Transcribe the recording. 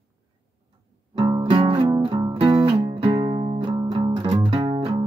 (no speech)